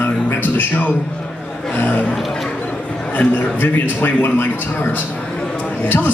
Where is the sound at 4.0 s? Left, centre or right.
Left.